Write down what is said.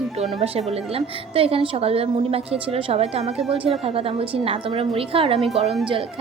একটু অন্য ভাষায় বলে দিলাম। তো এখানে সকালবেলা মুড়ি মাখিয়েছিল সবাই, তো আমাকে বলছিল খাওয়ার কথা, আমি বলছি না তোমরা মুড়ি খাও আর আমি গরম জল খাই।